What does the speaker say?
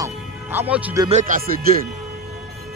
How much you dey make as a gain?